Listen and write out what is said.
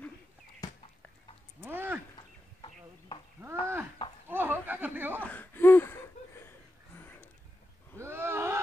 ओहो, क्या कर रहे हो?